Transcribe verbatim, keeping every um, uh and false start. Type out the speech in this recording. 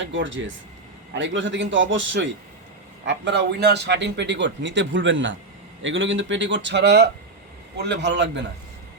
Gorgeous. আর এগুলোর সাথে কিন্তু অবশ্যই আপনারা winner satin petticoat নিতে ভুলবেন না। এগুলো কিন্তু পেটিকোট ছাড়া পরলে ভালো লাগবে না।